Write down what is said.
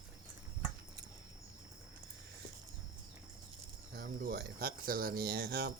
ตามด้วยผักสะระแหน่ครับ